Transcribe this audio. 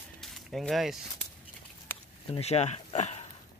Ayan guys. Ito na siya.